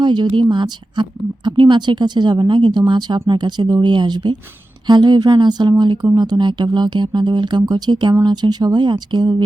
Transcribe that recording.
হয় যদি মাছ আপনি মাছের কাছে যাবেন না, কিন্তু মাছ আপনার কাছে দৌড়িয়ে আসবে। হ্যালো ইমরান, আসসালামু আলাইকুম। নতুন একটা ব্লগে আপনাদের welcome করছি। কেমন আছেন সবাই? আজকে।